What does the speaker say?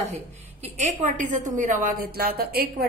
आहे की एक वाटी जर तुम्ही रवा घेतला तर एक वाटी.